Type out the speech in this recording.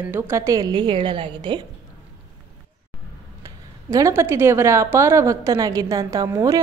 ಎಂದು ಕಥೆಯಲ್ಲಿ ಹೇಳಲಾಗಿದೆ. ಗಣಪತಿ ದೇವರ ಅಪಾರ ಭಕ್ತನಾಗಿದ್ದಂಥ ಮೋರೆ.